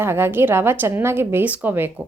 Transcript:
ಹಾಗಾಗಿ ರವೆ ಚೆನ್ನಾಗಿ ಬೇಯಿಸ್ಕೋಬೇಕು.